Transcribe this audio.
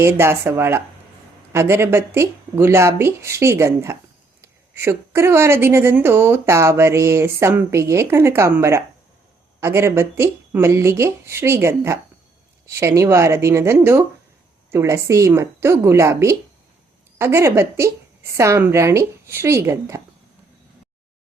ದಾಸವಾಳ, ಅಗರಬತ್ತಿ ಗುಲಾಬಿ, ಶ್ರೀಗಂಧ. ಶುಕ್ರವಾರ ದಿನದಂದು ತಾವರೆ, ಸಂಪಿಗೆ, ಕನಕಾಂಬರ, ಅಗರಬತ್ತಿ ಮಲ್ಲಿಗೆ, ಶ್ರೀಗಂಧ. ಶನಿವಾರ ದಿನದಂದು ತುಳಸಿ ಮತ್ತು ಗುಲಾಬಿ, ಅಗರಬತ್ತಿ ಸಾಂಬ್ರಾಣಿ, ಶ್ರೀಗಂಧ.